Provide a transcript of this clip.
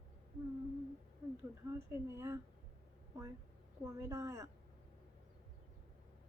1.5 เซนไหมอะ โอ้ยกลัวไม่ได้อะ